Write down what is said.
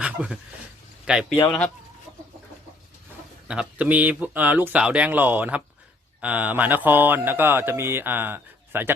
ไก่เปียวนะครับ จะมีลูกสาวแดงหล่อนะครับ มหานครแล้วก็จะมี สายจ